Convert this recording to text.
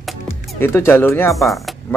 Itu jalurnya apa?